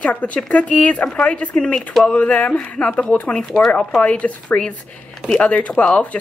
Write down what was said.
Chocolate chip cookies. I'm probably just gonna make 12 of them, not the whole 24. I'll probably just freeze the other 12.